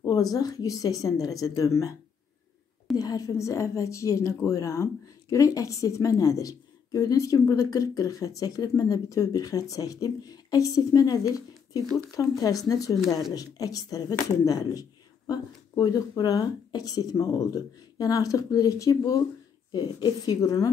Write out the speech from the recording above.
Olacaq 180 dərəcə dönmə. İndi hərfimizi əvvəlki yerinə qoyuram. Görək əks etmə nədir? Gördüyünüz kimi burada qırıq-qırıq xətt çəkilib. Mən də bütöv bir xətt çəkdim. Əks etmə nədir? Fiqur tam tərsinə çöndərilir. Əks tərəfə çöndərilir. Bax, qoyduq bura, əks etmə oldu. Yəni artıq bilirik ki, bu F fiqurunun